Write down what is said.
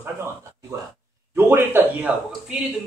설명한다. 이거야. 요걸 일단 이해하고, feel이.